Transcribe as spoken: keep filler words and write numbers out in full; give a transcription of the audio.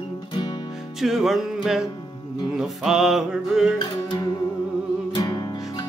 To our men of Arbour Hill.